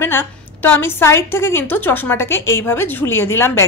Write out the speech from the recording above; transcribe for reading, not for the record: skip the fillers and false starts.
না। তো আমি সাইড থেকে কিন্তু চশমাটাকে এইভাবে ঝুলিয়ে দিলাম।